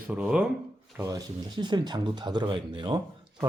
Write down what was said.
룸 들어가시면 시스템 장도 다 들어가 있네요.